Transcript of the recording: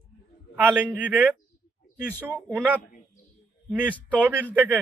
আলমগীরের কিছু ওনার নিজ তহবিল থেকে।